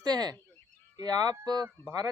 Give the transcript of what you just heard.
हैं कि आप भारत।